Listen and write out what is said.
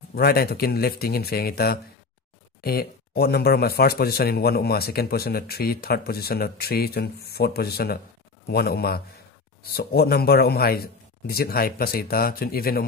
Right a inthokin left tieng hin fe ngei ta. Odd number um a, first position in 1 a um a, second position a 3, third position a 3, chun fourth position a 1 a um a. So odd number a um hai digit hai plus ei ta, chun even a um